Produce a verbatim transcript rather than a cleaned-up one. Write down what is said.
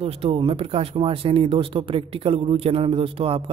दोस्तों, मैं प्रकाश कुमार सैनी। दोस्तों प्रैक्टिकल गुरु चैनल में दोस्तों आपका।